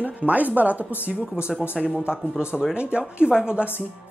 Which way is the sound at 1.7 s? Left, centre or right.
Right.